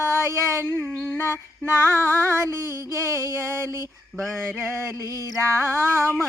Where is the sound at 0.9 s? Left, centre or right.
Centre.